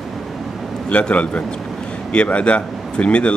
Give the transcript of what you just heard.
Lateral ventricle. يبقى ده في ال middle.